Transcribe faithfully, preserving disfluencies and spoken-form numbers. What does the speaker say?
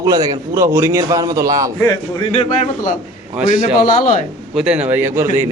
গুলা দেখেন পুরো হরিণের পায়ের মতো লাল। হরিণের পায়ের মতো লাল, হরিণের পা লাল হয়। কইতাই না ভাই, একবার দেই।